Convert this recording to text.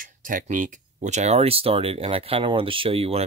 Technique, which I already started, and I kind of wanted to show you what